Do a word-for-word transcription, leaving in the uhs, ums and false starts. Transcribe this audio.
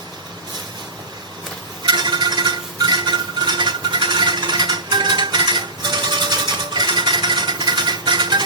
(no speech)